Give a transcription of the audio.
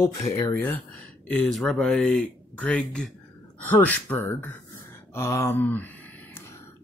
Pulpit area is Rabbi Greg Hershberg.